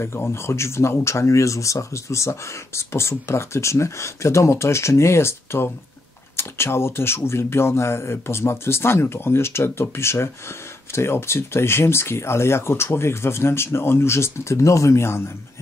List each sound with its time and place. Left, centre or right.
0.0 s speech: left